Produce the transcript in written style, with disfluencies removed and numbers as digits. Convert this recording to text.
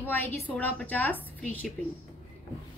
वो आएगी 1650 free shipping.